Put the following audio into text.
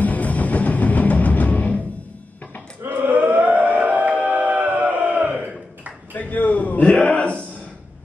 Thank you. Yes!